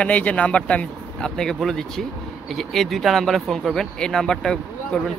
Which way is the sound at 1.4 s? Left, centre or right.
Centre.